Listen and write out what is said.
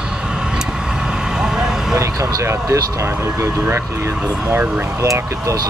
When he comes out this time, he'll go directly into the marbling block. It does